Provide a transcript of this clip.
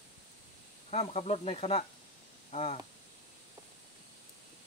ຫ້າມຂັບລົດໃນຂະນະ